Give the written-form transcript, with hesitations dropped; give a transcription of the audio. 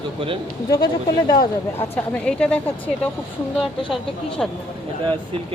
করেন। যোগাযোগ করলে দেওয়া যাবে। আচ্ছা, আমি এইটা দেখাচ্ছি, এটাও খুব সুন্দর একটা শাড়িটা। কি শাড়ি? এটা সিল্ক।